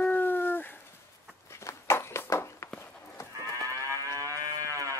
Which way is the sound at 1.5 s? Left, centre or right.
Left.